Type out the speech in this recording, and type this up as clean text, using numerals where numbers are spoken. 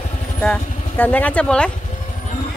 Udah, gandeng aja boleh?